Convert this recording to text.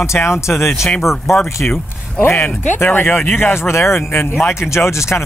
Downtown to the Chamber barbecue. Oh, and there we go. You guys were there, and Mike and Joe just kind of